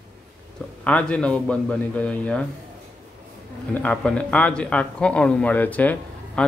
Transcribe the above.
તો આ જે નવો બંધ બની ગયો અહીંયા, અને આપણને આ જે આખો અણુ મળે છે.